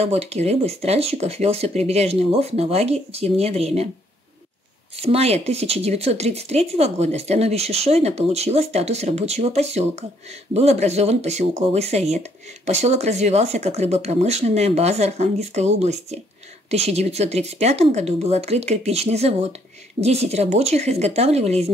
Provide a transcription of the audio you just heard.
Переработки рыбы стральщиков велся прибрежный лов на ваге в зимнее время. С мая 1933 года становище Шойна получило статус рабочего поселка. Был образован поселковый совет. Поселок развивался как рыбопромышленная база Архангельской области. В 1935 году был открыт кирпичный завод. 10 рабочих изготавливали из